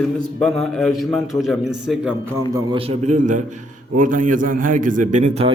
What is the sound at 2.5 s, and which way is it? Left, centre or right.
A man's voice, right.